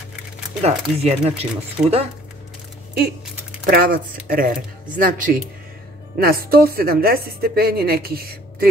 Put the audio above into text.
Da izjednačimo svuda i pravac rerna. Znači, na 170 stepeni nekih